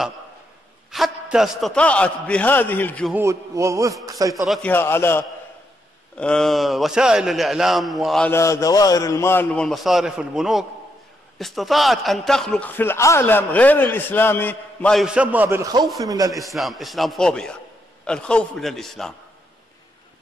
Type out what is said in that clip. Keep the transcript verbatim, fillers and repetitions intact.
حتى استطاعت بهذه الجهود ووفق سيطرتها على وسائل الإعلام وعلى دوائر المال والمصارف والبنوك، استطاعت أن تخلق في العالم غير الإسلامي ما يسمى بالخوف من الإسلام، إسلامفوبيا، الخوف من الإسلام.